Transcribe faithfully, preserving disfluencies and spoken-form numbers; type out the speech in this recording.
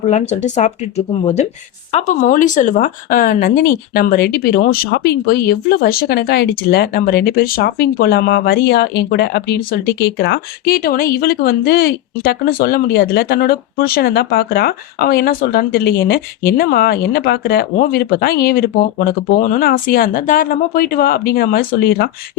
சாப்பிடலான்னு சொல்லிட்டு சாப்பிட்டுட்டு இருக்கும்போது அப்போ மௌலி சொல்லுவா, நந்தினி நம்ம ரெண்டு பேரும் ஷாப்பிங் போய் எவ்வளோ வருஷ கணக்காக ஆயிடுச்சுல்ல, நம்ம ரெண்டு பேரும் ஷாப்பிங் போகலாமா, வரியா என் கூட அப்படின்னு சொல்லிட்டு கேட்குறான். கேட்டவுடனே இவளுக்கு வந்து டக்குன்னு சொல்ல முடியாதுல்ல, தன்னோட புருஷனை தான் பார்க்குறா. அவன் என்ன சொல்றான்னு தெரியலையேன்னு, என்னம்மா என்ன பார்க்குற, உன் விருப்பம் தான் என் விருப்பம், உனக்கு போகணும்னு ஆசையா இருந்தா தாராளமா போயிட்டு வா அப்படிங்கிற மாதிரி சொல்லிடுறான்.